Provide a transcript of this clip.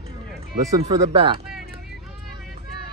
Listen for the back.